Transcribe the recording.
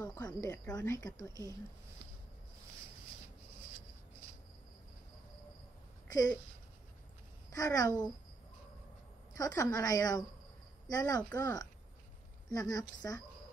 ความเดือดร้อนให้กับตัวเอง คือ ถ้าเรา เขาทำอะไรเรา แล้วเราก็ ระงับซะ